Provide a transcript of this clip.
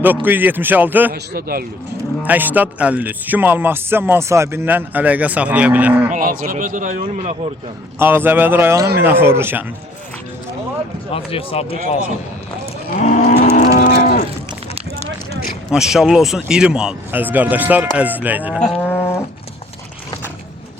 976 80 53. 80 53. Kim almaq istəsə mal sahibindən əlaqə saxlaya bilər. Ağcabədi rayonu Minaxor kəndi. Ağcabədi rayonu Minaxorlu kəndi. Hacıyev Sabir Fazıl. Maşallah olsun, iri mal, əziz qardaşlar, əziz izləyicilər.